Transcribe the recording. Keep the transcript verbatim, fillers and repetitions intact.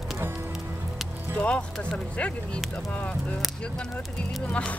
Doch, das habe ich sehr geliebt, aber äh, irgendwann hörte die Liebe mal.